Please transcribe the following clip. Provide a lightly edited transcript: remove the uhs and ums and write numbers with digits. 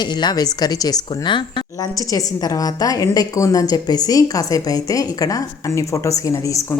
ఇలా veg curry చేసుకున్నా. Lunch చేసిన తర్వాత ఎండ ఎక్కువ ఉందని చెప్పేసి కాసేపు అయితే ఇక్కడ అన్ని ఫొటోస్ కింద తీసుకుంటున్నాను.